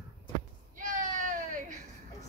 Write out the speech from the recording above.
Yay!